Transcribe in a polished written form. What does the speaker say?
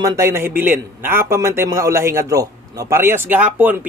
Man tay nahibilin. Naa pa man tay mga ulahi nga draw. No, parehas gahapon.